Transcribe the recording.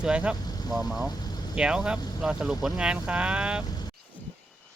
สวยครับบ่อเหมาแจ๋วครับ รอสรุปผลงานครับ